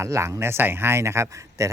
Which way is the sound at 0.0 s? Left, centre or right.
Right.